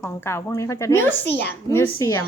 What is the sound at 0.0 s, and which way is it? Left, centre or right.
Speech, centre.